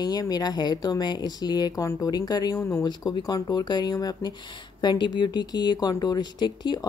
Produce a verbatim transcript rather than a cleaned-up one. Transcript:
नहीं है, मेरा है, तो मैं इसलिए कॉन्टोरिंग कर रही हूँ। नोज़ को भी कॉन्टोर कर रही हूँ मैं अपने। फेंटी ब्यूटी की ये कॉन्टोर स्टिक थी।